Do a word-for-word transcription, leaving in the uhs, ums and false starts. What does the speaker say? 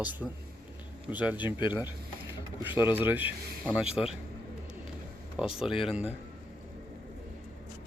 Paslı güzel cimperiler. Kuşlar hazır eş. Anaçlar. Pasları yerinde.